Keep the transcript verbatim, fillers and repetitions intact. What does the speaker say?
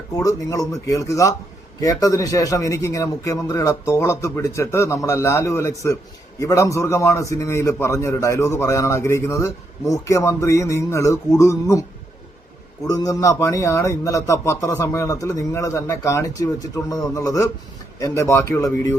Record നിങ്ങളൊന്ന് കേൾക്കുക. കേട്ടതിന് ശേഷം എനിക്കിങ്ങനെ മുഖ്യമന്ത്രിയുടെ തോളത്ത് പിടിച്ചിട്ട് നമ്മുടെ ലാലു അലക്സ് ഇവിടം സ്വർഗമാണ് സിനിമയിൽ പറഞ്ഞൊരു ഡയലോഗ് പറയാനാണ് ആഗ്രഹിക്കുന്നത്. മുഖ്യമന്ത്രി, നിങ്ങൾ കുടുങ്ങും. കുടുങ്ങുന്ന പണിയാണ് ഇന്നലത്തെ പത്രസമ്മേളനത്തിൽ നിങ്ങൾ തന്നെ കാണിച്ചു വെച്ചിട്ടുണ്ട് എന്നുള്ളത് എന്റെ ബാക്കിയുള്ള വീഡിയോ.